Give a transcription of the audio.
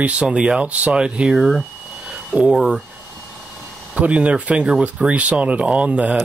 Grease on the outside here, or putting their finger with grease on it on that.